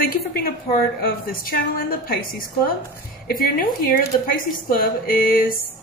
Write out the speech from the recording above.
Thank you for being a part of this channel and the Pisces Club. If you're new here, the Pisces Club is